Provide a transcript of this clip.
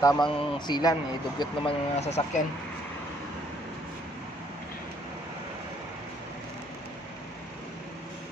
Tamang silan, eh, dugyot naman ang sasakyan.